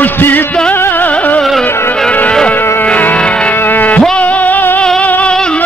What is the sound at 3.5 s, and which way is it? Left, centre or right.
Music, left.